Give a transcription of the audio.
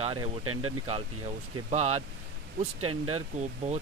है वो टेंडर निकालती है, उसके बाद उस टेंडर को बहुत।